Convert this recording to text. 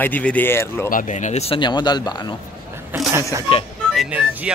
Mai di vederlo. Va bene, adesso andiamo ad Albano. Ok. Energia.